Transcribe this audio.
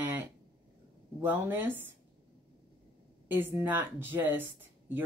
Wellness is not just your